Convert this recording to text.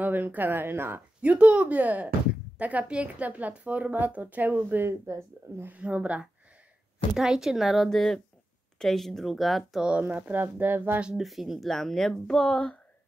Nowym kanale na YouTubie. Taka piękna platforma, to czemu by bez. No, dobra. Witajcie narody, część druga to naprawdę ważny film dla mnie, bo.